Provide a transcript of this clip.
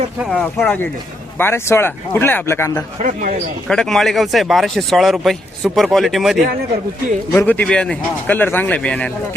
16 गेले. 1216. कुठला आहे आपला कांदा? खडक माळेगाव. खडक माळेगावचा आहे. 1216 रुपये, सुपर क्वालिटी मध्ये. घरगुती. घरगुती बियाणे, कलर चांगला आहे बियाण्याला.